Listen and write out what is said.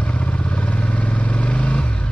(no speech)